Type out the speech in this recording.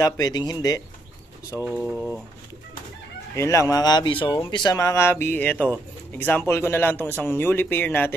Pwedeng hindi. So, yun lang mga kabi. So, umpisa mga kabi, eto. Example ko na lang tong isang newly pair natin.